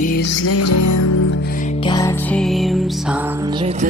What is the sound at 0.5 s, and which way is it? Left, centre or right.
Music, left.